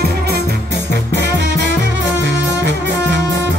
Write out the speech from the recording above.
(no speech)